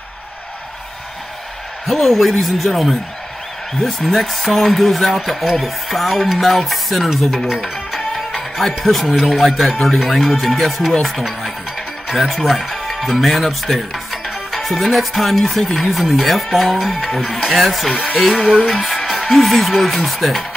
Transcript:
Hello, ladies and gentlemen. This next song goes out to all the foul-mouthed sinners of the world. I personally don't like that dirty language, and guess who else don't like it? That's right, the man upstairs. So the next time you think of using the F-bomb or the S or A words, use these words instead.